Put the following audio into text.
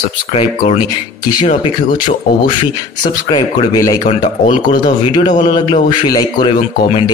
Subscribe করোনি, কিসের অপেক্ষা করছো? অবশ্যই সাবস্ক্রাইব করে বেল আইকনটা অল করে দাও। ভিডিওটা ভালো লাগলে অবশ্যই লাইক করো এবং কমেন্টে।